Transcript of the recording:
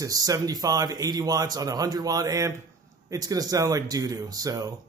To 75, 80 watts on a 100 watt amp, it's going to sound like doo-doo. So.